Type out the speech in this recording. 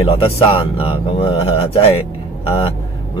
落得山啊，咁啊真係啊。